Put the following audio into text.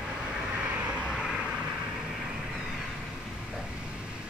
(no speech)